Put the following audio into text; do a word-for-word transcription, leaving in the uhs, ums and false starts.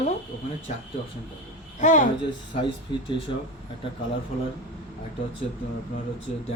ওখানে চারটে অপশন পাবেন। হ্যাঁ। একটা হচ্ছে সাইজ, ফিট, এইসব, একটা কালার ফালার, একটা হচ্ছে আপনার হচ্ছে।